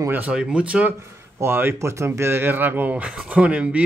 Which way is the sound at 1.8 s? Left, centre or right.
Right.